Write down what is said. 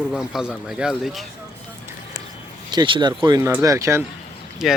Kurban pazarına geldik. Keçiler, koyunlar derken.